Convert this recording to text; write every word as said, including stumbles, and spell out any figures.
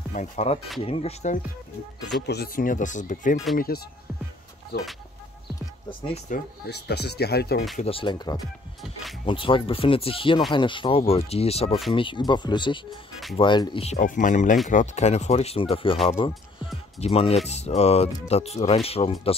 Mein Fahrrad hier hingestellt, so positioniert, dass es bequem für mich ist. So, das nächste ist, das ist die Halterung für das Lenkrad. Und zwar befindet sich hier noch eine Schraube, die ist aber für mich überflüssig, weil ich auf meinem Lenkrad keine Vorrichtung dafür habe, die man jetzt äh, dazu reinschrauben. Das